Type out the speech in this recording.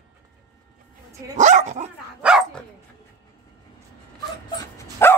ছেড়ে।